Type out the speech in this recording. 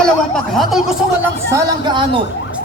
Pangalawang paghatol ko sa walang salang gaano.